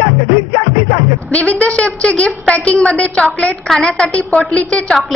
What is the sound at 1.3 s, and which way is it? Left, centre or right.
A woman's voice, left.